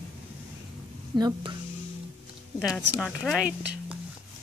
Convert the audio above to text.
Nope, that's not right.